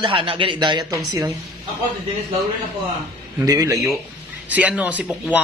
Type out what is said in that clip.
Hana gali daya tong sino. Ako, si Denise Laurel ako ah. Hindi, uy, layo. Si ano, si Pokwang.